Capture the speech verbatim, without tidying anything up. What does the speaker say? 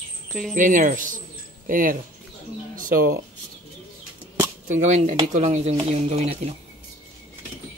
Cleaners. Cleaner. So, itong gawin, dito lang itong yung gawin natin, no?